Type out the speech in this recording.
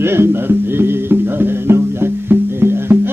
(no speech)